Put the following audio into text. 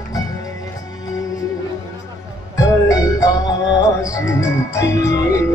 हर आंसू।